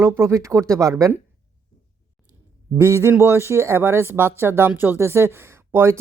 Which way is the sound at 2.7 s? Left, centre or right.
Right.